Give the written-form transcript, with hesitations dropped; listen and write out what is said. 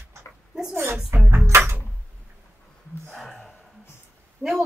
Ne söylemek isterdin Arzu? Ne